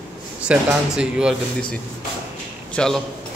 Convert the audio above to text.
शैतान C, you are गंदी सी। चलो।